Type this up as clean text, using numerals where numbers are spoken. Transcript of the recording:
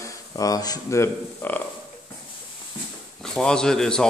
The closet is